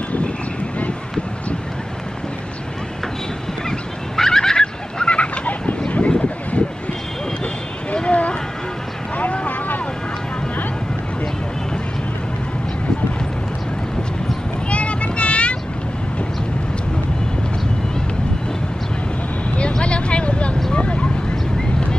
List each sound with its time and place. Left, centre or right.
4.2 s fowl: centre; by 5.8 s left
5.9 s vehicle: left
7.9 s a sound: left
9.1 s vehicle: left
14.7 s vehicle: left
19.8 s a sound: left
20.7 s vehicle: left